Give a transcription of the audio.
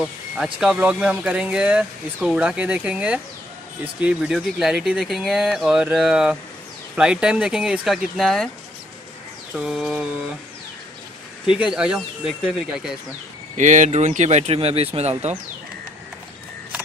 आज का व्लॉग में हम करेंगे, इसको उड़ा के देखेंगे, इसकी वीडियो की क्लैरिटी देखेंगे और फ्लाइट टाइम देखेंगे इसका कितना है। तो ठीक है, आ जाओ देखते हैं फिर क्या क्या है इसमें। ये ड्रोन की बैटरी मैं अभी इसमें डालता हूँ।